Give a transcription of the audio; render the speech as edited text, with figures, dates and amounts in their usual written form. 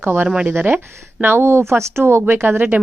Cover ಮಾಡಿದ್ದಾರೆ. ನಾವು first ಹೋಗ್ಬೇಕಾದ್ರೆ.